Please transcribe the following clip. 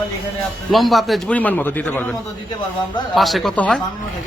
এখানে আপনি লম্বা আপনি পরিমাণ মতো দিতে পারবেন। মতো দিতে পারবো আমরা। পাশে কত হয়? 52 থেকে।